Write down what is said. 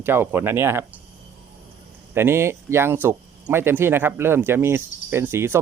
เจ้าผลอันนี้ครับ แต่นี้ยังสุกไม่เต็มที่นะครับ เริ่มจะมีเป็นสี